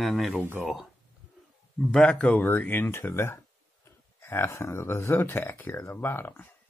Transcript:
And it'll go back over into the ass end of the Zotac here at the bottom.